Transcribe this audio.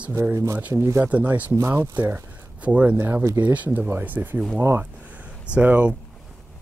Very much. And you got the nice mount there for a navigation device if you want. So.